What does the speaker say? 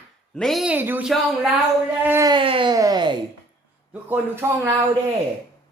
นี่ดูช่องเราเลย ทุกคนดูช่องเราเด้